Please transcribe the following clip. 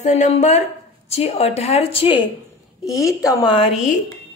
Number જે 18 છે એ તમારી.